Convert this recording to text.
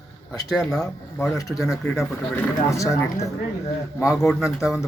ಅಷ್ಟೇ ಅಲ್ಲ, ಭಾಳಷ್ಟು ಜನ ಕ್ರೀಡಾಪಟುಗಳಿಗೆ ಪ್ರೋತ್ಸಾಹ ನೀಡ್ತಾರೆ. ಮಾಗೋಡ್ನಂಥ ಒಂದು.